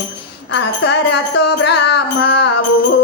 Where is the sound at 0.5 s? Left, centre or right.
Left.